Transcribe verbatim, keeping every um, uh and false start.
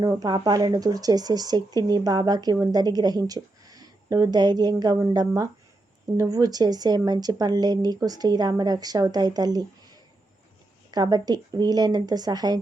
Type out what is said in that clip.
పాపాలను తుడిచేసే శక్తి నీ బాబాకి ఉందని గ్రహించు. నువ్వు ధైర్యంగా ఉండమ్మా. నువ్వు చేసే మంచి పనులే నీకు శ్రీరామ రక్ష అవుతాయి తల్లి. కాబట్టి వీలైనంత సహాయం.